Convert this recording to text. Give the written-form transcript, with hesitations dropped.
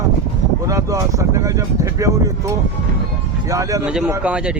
पुन्हा तो संध्याकाळच्या ठेप्यावर येतो. या आल्यानंतर म्हणजे मुक्कामाच्या.